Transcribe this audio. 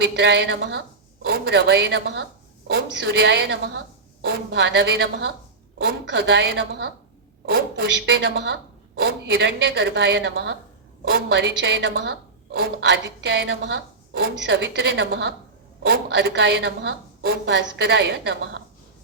मित्राय नमः. ओम रवये नमः. ओम सूर्याय नमः. ओम भानवे नमः. ओम खगाय नमः. ओम पुष्पे नमः. ओम हिरण्यगर्भाय नमः. ओम मरीचये नमः. ओम आदित्याय नमः. ओम सवित्रे नमः. ओम अर्काय नमः. ओम भास्कराय नमः.